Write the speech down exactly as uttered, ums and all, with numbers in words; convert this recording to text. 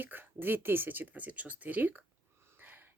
дві тисячі двадцять шостий рік.